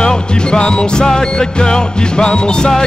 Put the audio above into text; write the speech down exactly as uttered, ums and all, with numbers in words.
Qui bat mon sacré cœur, qui bat mon sacré.